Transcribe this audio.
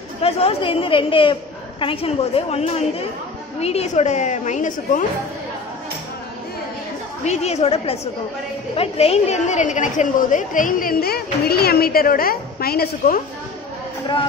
இப்போ சோர்ஸ்லேருந்து ரெண்டு கனெக்ஷன் போகுது. ஒன்று வந்து விடிஎஸோட மைனஸுக்கும் விஜிஎஸோட ப்ளஸுக்கும். இப்போ ட்ரெயின்லேருந்து ரெண்டு கனெக்ஷன் போகுது. ட்ரெயின்லேருந்து மில்லி அம்மீட்டரோட மைனஸுக்கும் அப்புறம்.